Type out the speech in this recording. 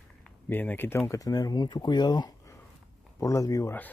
Bien, aquí tengo que tener mucho cuidado por las víboras.